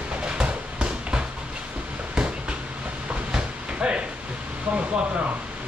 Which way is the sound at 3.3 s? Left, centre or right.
Right.